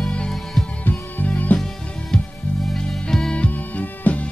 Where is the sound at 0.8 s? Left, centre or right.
Left.